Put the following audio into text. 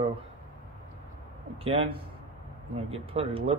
So again, I'm going to get pretty liberal.